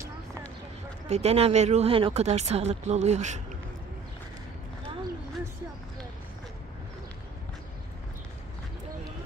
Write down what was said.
Bedenen ve ruhen o kadar sağlıklı oluyor. Nasıl yaptılar?